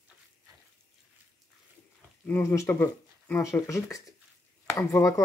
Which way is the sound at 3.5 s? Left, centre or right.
Left.